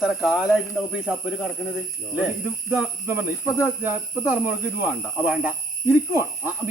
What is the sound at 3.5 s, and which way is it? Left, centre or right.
Speech, right.